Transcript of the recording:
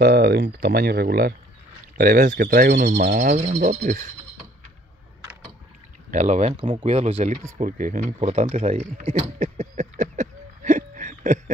Está de un tamaño regular. Pero hay veces que trae unos más grandotes. Ya lo ven cómo cuida los hielitos porque son importantes ahí.